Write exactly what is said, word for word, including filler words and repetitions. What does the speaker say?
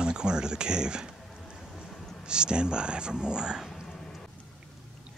The corner to the cave. Stand by for more.